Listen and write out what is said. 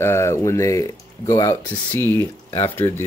when they go out to sea after